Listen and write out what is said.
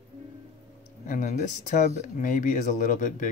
And then this tub maybe is a little bit big.